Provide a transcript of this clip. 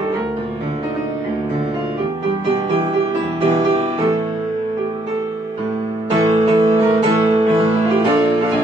(no speech)